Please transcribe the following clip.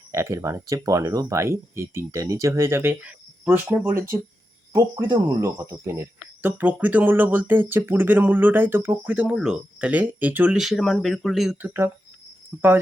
একের মান হচ্ছে 15 বাই এই তিনটা নিচে হয়ে যাবে। প্রশ্নে বলেছে প্রকৃত মূল্য কত পেনের। তো প্রকৃত মূল্য বলতে হচ্ছে পূর্বের মূল্যটাই তো প্রকৃত মূল্য। তাহলে এই 40-এর মান বের করলেই উত্তরটা পাওয়া।